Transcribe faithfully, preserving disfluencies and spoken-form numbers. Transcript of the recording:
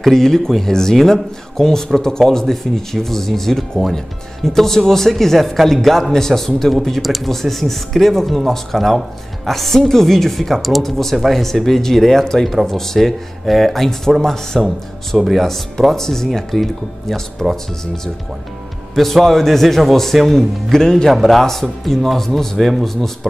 Acrílico em resina com os protocolos definitivos em zircônia. Então, se você quiser ficar ligado nesse assunto, eu vou pedir para que você se inscreva no nosso canal. Assim que o vídeo ficar pronto, você vai receber direto aí para você é, a informação sobre as próteses em acrílico e as próteses em zircônia. Pessoal, eu desejo a você um grande abraço e nós nos vemos nos próximos.